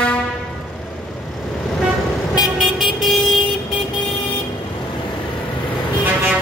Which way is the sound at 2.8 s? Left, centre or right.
Centre.